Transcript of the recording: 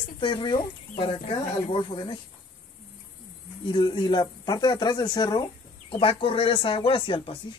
Este río para acá al Golfo de México. Y la parte de atrás del cerro va a correr esa agua hacia el Pacífico.